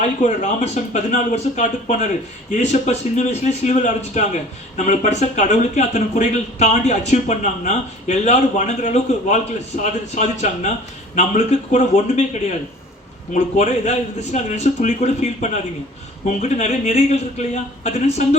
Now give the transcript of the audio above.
கூட ராமசாமி 14 வருஷம் காட்டுக்கு போனாரு. ஏசப்பா சின்ன வயசுலேயே சிலுவையில் அரைச்சிட்டாங்க. நம்மளை படிச்ச கடவுளுக்கே அத்தனை குறைகள் தாண்டி அச்சீவ் பண்ணாங்கன்னா, எல்லாரும் வணங்குற அளவுக்கு வாழ்க்கையில சாதிச்சாங்கன்னா, நம்மளுக்கு கூட ஒண்ணுமே கிடையாது. உங்களுக்கு குறை ஏதாவது இருந்துச்சுன்னா அதை நினைச்சு துளி கூட ஃபீல் பண்ணாதீங்க. உங்ககிட்ட நிறைய நிறைகள் இருக்கு இல்லையா, அதை நினைச்சு.